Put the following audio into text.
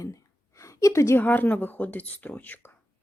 І тоді гарно виходить строчка.